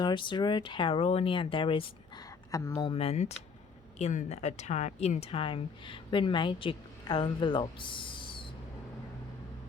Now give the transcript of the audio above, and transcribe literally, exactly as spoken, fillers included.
Sorcerer Tarot เนี่ย there is a moment in a time in time when magic envelopes.